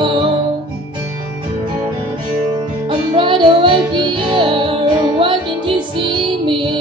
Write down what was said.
I'm right over here. Why can't you see me?